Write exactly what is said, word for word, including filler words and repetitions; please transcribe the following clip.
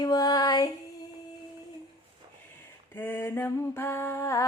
ไหว เธอนำพา